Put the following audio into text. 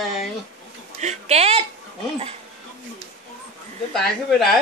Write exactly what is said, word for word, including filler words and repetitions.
เกต จะตายขึ้นไปไหน?